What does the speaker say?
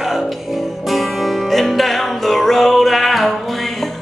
Trucking, and down the road I went.